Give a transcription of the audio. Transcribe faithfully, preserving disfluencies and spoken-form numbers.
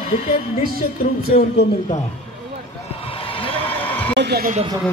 Wicket निश्चित रूप से उनको मिलता। बहुत ज्यादा दर्शकों।